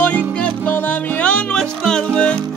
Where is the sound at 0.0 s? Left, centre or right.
Centre.